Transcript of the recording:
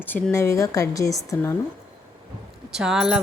చిన్నవిగా కట్ చేస్తున్నాను. చాలా.